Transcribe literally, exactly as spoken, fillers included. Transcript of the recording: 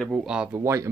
Available are the white and